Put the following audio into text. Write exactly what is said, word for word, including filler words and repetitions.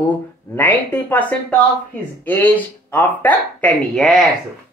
Ninety percent of his age after ten years.